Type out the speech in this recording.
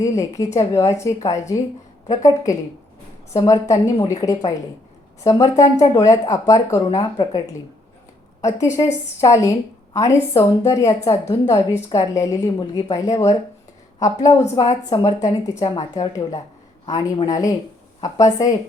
लेकीच्या विवाहाची काळजी प्रकट केली. समर्थांनी मुलीकडे पाहिले. समर्थांच्या डोळ्यात अपार करुणा प्रकटली. अतिशय शालीन आणि सौंदर्याचा धुंद आविष्कार लिहिलेली मुलगी पाहिल्यावर आपला उजवा हात समर्थांनी तिच्या माथ्यावर ठेवला आणि म्हणाले, आप्पासाहेब.